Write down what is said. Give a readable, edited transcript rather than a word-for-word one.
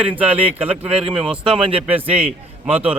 Collector దగ్గరికి మేము వస్తామని చెప్పేసి మాతో.